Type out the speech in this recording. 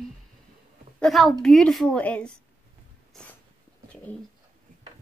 Look how beautiful it is. Jeez.